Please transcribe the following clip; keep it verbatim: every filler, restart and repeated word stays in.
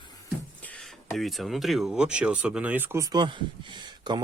Дивіться, внутри вообще особенное искусство.